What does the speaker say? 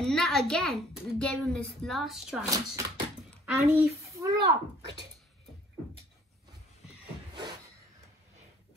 Not again, we gave him his last chance. And he flocked.